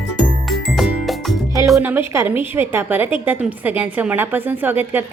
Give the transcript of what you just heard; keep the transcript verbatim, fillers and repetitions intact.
Hello, नमस्कार, मी श्वेता परत एकदा तुमचं सगळ्यांचं मनापासून स्वागत करते.